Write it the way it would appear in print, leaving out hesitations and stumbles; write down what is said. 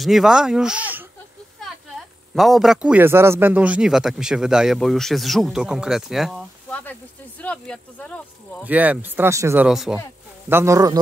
Żniwa już mało brakuje, zaraz będą żniwa, tak mi się wydaje, bo już jest żółto konkretnie. Sławek, byś coś zrobił, jak to zarosło. Wiem, strasznie zarosło. Dawno.